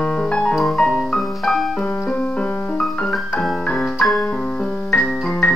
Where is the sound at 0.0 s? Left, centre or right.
Centre.